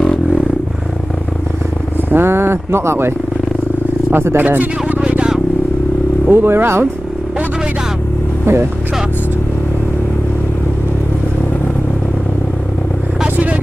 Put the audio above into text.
Not that way. That's a dead end. Continue all the way down. All the way around? All the way down. Okay. Trust. Actually, no,